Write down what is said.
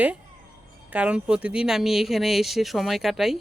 কারণ প্রতিদিন আমি এখানে এসে সময় কাটাই।